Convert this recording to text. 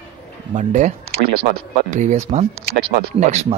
Monday, Previous month. Button. Previous month, Next month. Next month.